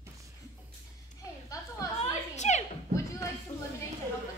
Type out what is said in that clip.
Hey, that's a lot of sneezing. Would you like some lemonade to help with